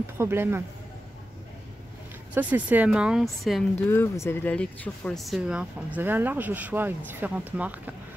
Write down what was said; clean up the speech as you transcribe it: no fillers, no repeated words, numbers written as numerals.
Problème. Ça c'est CM1, CM2, vous avez de la lecture pour le CE1, enfin, vous avez un large choix avec différentes marques.